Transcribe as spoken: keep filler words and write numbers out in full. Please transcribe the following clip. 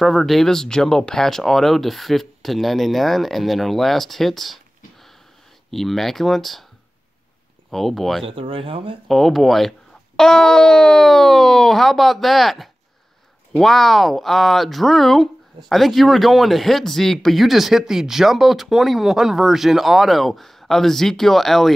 Trevor Davis, jumbo patch auto to fifty to ninety-nine. And then our last hit, Immaculate. Oh, boy. Is that the right helmet? Oh, boy. Oh, how about that? Wow. Uh, Drew, I think you were going to hit Zeke, but you just hit the jumbo twenty-one version auto of Ezekiel Elliott.